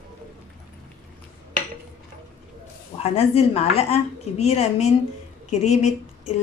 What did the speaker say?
وهنزل معلقة كبيرة من كريمة.